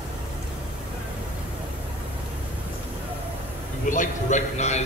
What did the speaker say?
We would like to recognize